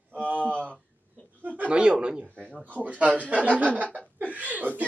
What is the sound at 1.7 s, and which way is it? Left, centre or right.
Speech, centre.